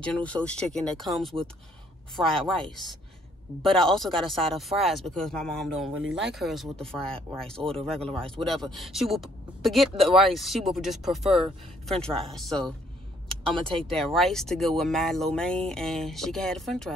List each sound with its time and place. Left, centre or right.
0.0 s speech: centre
5.9 s speech: right
6.3 s speech: centre